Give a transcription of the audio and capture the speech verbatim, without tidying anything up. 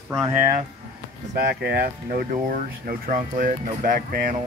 Front half, the back half, no doors, no trunk lid, no back panel.